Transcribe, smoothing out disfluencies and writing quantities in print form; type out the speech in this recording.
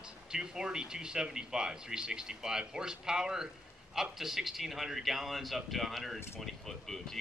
240, 275, 365 horsepower, up to 1,600 gallons, up to 120 foot booms.